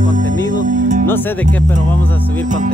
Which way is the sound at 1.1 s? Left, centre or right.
Centre.